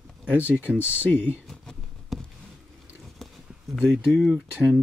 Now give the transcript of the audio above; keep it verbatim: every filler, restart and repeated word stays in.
As you can see, they do tend